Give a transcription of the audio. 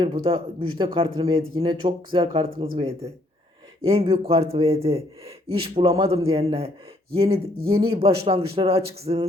Bu da müjde kartını verdi. Yine çok güzel kartınızı verdi. En büyük kartı verdi. İş bulamadım diyenler, yeni yeni başlangıçlara açıksınız.